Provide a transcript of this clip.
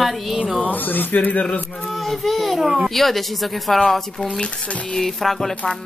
Marino. Sono i fiori del rosmarino. Ah, è vero. Io ho deciso che farò tipo un mix di fragole, panna.